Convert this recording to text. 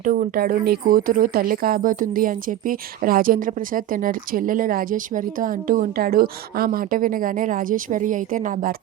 అంటూ ఉంటాడు. నీ కూతురు తల్లి కాబోతుంది అని చెప్పి రాజేంద్ర ప్రసాద్ తన చెల్లెలు రాజేశ్వరితో అంటూ ఉంటాడు. ఆ మాట వినగానే రాజేశ్వరి అయితే నా భర్త.